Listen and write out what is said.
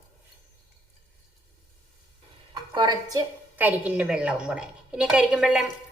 കുറച്ച് കരിക്കിന്റെ വെള്ളവും കൂടെ. ഇനി കരിക്കിൻ വെള്ളം